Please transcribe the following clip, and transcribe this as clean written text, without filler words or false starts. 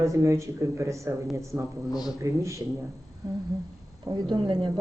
Наразі ми очікуємо переселення ЦНАПу в нове приміщення. Угу. Повідомлення.